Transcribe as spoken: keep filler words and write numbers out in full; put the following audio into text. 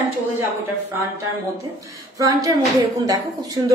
চলে যাবো এটার ফ্রন্টটার মধ্যে। ফ্রন্টের মধ্যে এরকম দেখো খুব সুন্দর।